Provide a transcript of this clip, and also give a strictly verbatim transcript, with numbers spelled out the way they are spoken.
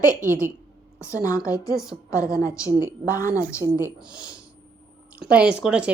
అంటే ఇది. సో నాకైతే సూపర్గా నచ్చింది, బాగా నచ్చింది. ప్రైస్ కూడా.